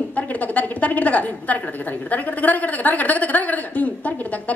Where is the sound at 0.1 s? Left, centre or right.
Left.